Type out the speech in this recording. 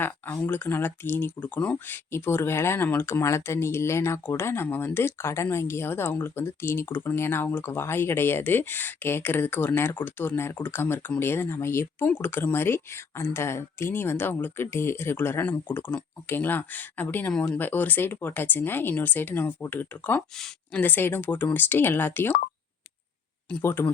அவங்களுக்கு நல்லா தீனி கொடுக்கணும். இப்போ ஒரு வேளை நம்மளுக்கு மழை தண்ணி இல்லைன்னா கூட நம்ம வந்து கடன் வாங்கியாவது அவங்களுக்கு வந்து தீனி கொடுக்கணுங்க. ஏன்னா அவங்களுக்கு வாய் கிடையாது. கேட்குறதுக்கு ஒரு நேரம் கொடுத்து ஒரு நேரம் கொடுக்காம இருக்க முடியாது. நம்ம எப்பவும் கொடுக்குற மாதிரி அந்த தீனி வந்து அவங்களுக்கு ரெகுலராக நம்ம கொடுக்கணும். ஓகேங்களா? அப்படி நம்ம ஒன் பை ஒரு சைடு போட்டாச்சுங்க. இன்னொரு சைடு நம்ம போட்டுக்கிட்டு இருக்கோம். இந்த சைடும் போட்டு முடிச்சுட்டு எல்லாத்தையும் போட்டு.